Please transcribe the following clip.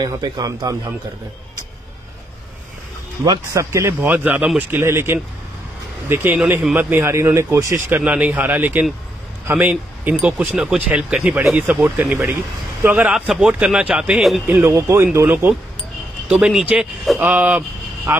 यहाँ पे काम ताम झाम कर रहे हैं। वक्त सबके लिए बहुत ज़्यादा मुश्किल है, लेकिन देखिए इन्होंने हिम्मत नहीं हारी, इन्होंने कोशिश करना नहीं हारा, लेकिन हमें इनको कुछ ना कुछ हेल्प करनी पड़ेगी, सपोर्ट करनी पड़ेगी। तो अगर आप सपोर्ट करना चाहते हैं इन लोगों को, इन दोनों को, तो मैं नीचे।